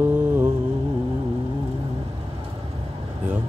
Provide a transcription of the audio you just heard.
Yeah.